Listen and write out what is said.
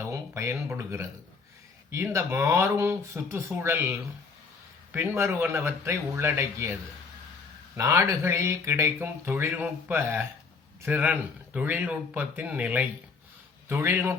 பயன்படுகிறது. இந்த மாறும் சுற்றுச்சூழல் பின்வருவனவற்றை உள்ளடக்கியது. நாடுகளில் கிடைக்கும் தொழில்நுட்ப திறன், தொழில்நுட்பத்தின் நிலை, தொழில்நுட்ப.